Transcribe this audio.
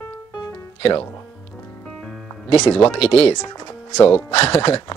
You know, this is what it is. So.